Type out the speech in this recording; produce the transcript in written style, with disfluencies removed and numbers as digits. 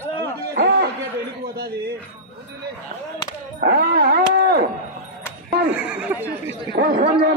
ఆ! ఆ!